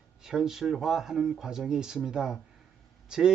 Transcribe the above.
현실화하는 과정에 있습니다. 제.